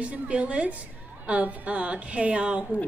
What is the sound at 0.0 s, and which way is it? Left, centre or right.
A woman's voice, right.